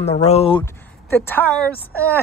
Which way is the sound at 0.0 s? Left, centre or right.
Left.